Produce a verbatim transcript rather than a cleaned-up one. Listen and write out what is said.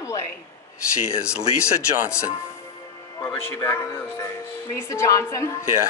She is Lisa Johnson. What was she back in those days? Lisa Johnson. Yeah.